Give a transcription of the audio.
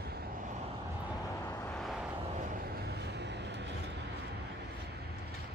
(no speech)